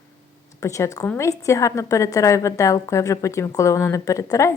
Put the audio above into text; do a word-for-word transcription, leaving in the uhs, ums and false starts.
Спочатку в мисці гарно перетираю виделкою, а вже потім, коли воно не перетирається,